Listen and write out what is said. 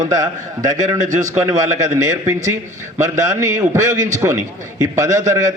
కొంత దగ్గరుండి చూసుకొని వాళ్ళకి అది నేర్పించి మరి దాన్ని ఉపయోగించుకొని ఈ 10వ తరగతి.